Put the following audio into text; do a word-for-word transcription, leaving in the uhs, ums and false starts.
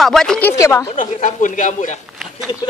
Buat tinggi sikit, bang. Penuh ke sabun dekat rambut dah.